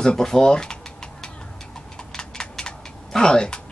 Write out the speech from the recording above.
Por favor. Vale.